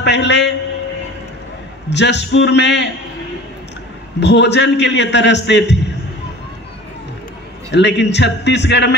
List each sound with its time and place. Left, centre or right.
0.0 s a man's voice: left
1.9 s a man's voice: left
4.2 s a man's voice: left
7.7 s a man's voice: left